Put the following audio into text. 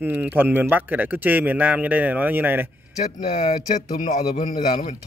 thuần miền Bắc thì lại cứ chê miền Nam như đây này, nó như này này. Chết hôm nọ rồi bây giờ nó vẫn.